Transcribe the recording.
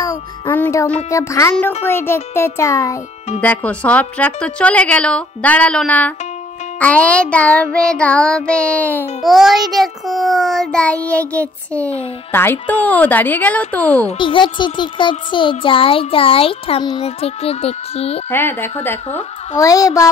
আমি তোমাকে ভালো করে দেখতে চাই। দেখো সব ট্রাক তো চলে গেল, দাঁড়ালো না। আরে দাঁড়াবে দাঁড়াবে, ওই দেখো দাঁড়িয়ে গেছে। তাই তো দাঁড়িয়ে গেল তো। ঠিক আছে ঠিক আছে, যাই যাই সামনে থেকে দেখি। হ্যাঁ দেখো দেখো। ওই।